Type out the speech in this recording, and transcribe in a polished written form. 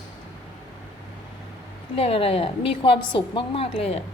เรียกอะไรอ่ะ มีความสุขมาก ๆ เลยอ่ะ